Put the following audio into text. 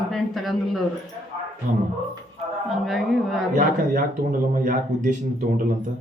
Complaint ತಗೊಂಡಿಲ್ಲ ಅವರು. ಹಾಂ. ಹಂಗಾಗಿ. ಯಾಕೆ ತೊಗೊಂಡಿಲ್ಲಮ್ಮ? ಯಾಕೆ ಉದ್ದೇಶದಿಂದ ತೊಗೊಂಡಿಲ್ಲ ಅಂತ?